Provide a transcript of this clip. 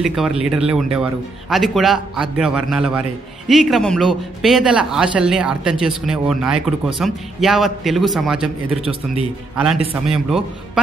Cover లీడర్లే ఉండేవారు. అది కూడా అగ్రవర్ణాల వారే. ఈ క్రమంలో పేదల ఆశల్ని అర్థం చేసుకునే ఓ నాయకుడి కోసం యావత్ తెలుగు సమాజం ఎదురుచూస్తుంది. అలాంటి సమయంలో